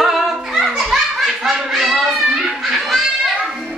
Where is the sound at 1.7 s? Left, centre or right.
Centre.